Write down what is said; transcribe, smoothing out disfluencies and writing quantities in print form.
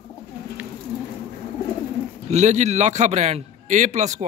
ले जी, लाखा brand A+।